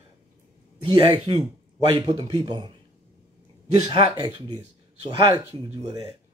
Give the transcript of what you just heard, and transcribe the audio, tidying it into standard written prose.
He asked you why you put them people on me. Just Hot asked you this. So Hot accused you of that.